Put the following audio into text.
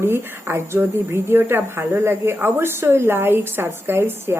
আর যদি ভিডিওটা ভালো লাগে অবশ্যই like, subscribe, share.